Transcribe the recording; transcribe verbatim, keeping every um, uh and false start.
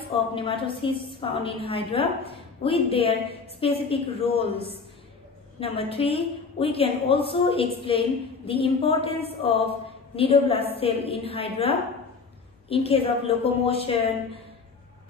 Of nematocysts found in Hydra with their specific roles. Number three, we can also explain the importance of cnidoblast cell in Hydra in case of locomotion,